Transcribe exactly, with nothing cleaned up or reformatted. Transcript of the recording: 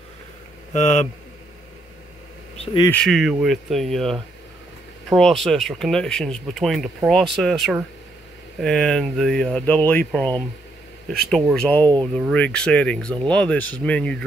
Uh, it's an issue with the uh, processor connections between the processor and the uh, double E PROM that stores all of the rig settings. And a lot of this is menu.